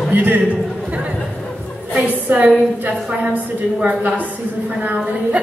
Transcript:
You did. Hey, so Death by Hamster didn't work last season finale.